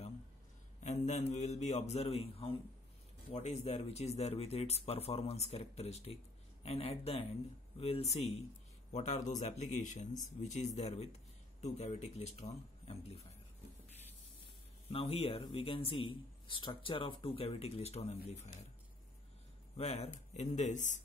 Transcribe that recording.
And then we will be observing what is there, which is there with its performance characteristic, and at the end we will see what are those applications which is there with two cavity Klystron amplifier. Now here we can see structure of two cavity Klystron amplifier, where in this